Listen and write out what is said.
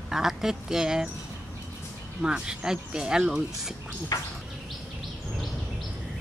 হাতে তেল, মাছটায় তেল হইছে খুব।